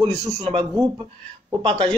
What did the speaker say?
Lisusu na bagroupe, bopartage.